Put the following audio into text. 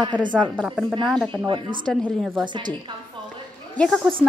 Ka result ba la pynbna da ka North Eastern Hill University. Ïa ka khusnam.